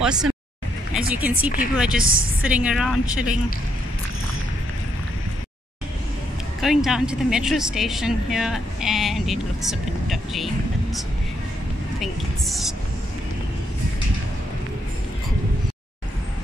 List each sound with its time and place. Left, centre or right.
0.0 s speech: centre
2.0 s a woman's voice: right
2.4 s speech: centre
6.6 s speech: centre